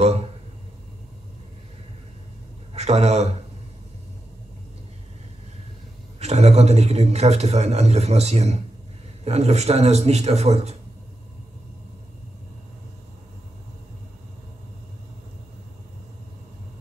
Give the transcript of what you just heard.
Steiner konnte nicht genügend Kräfte für einen Angriff massieren. Der Angriff Steiner ist nicht erfolgt.